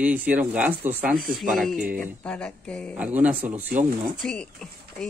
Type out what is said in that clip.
Hicieron gastos antes para que alguna solución, ¿no? Sí.